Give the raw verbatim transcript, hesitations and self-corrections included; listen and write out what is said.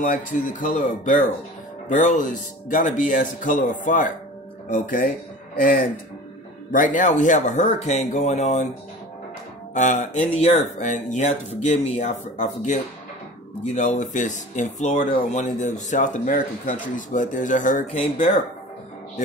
Like to the color of beryl. Beryl is gotta be as the color of fire, okay? And right now we have a hurricane going on uh, in the earth, and you have to forgive me, I, I forget, you know, if it's in Florida or one of the South American countries, but there's a Hurricane Beryl.